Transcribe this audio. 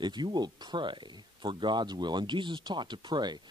If you will pray for God's will, and Jesus taught to pray.